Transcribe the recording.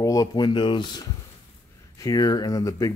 Roll up windows here, and then the big